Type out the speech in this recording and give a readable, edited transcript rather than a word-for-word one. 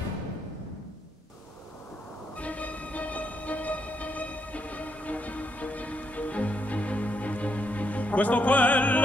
Questo quello.